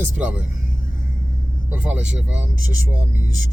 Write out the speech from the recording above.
Sprawy. Pochwalę się Wam, przyszła mi.